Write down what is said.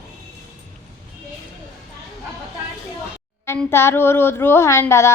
And ತಾರೂರು ಹೋದರು. And.